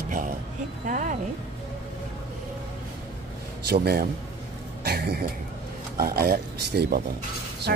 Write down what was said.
Pal. Hi. So, ma'am, I stay, Bubba. So